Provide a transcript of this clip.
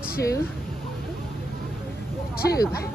To tube.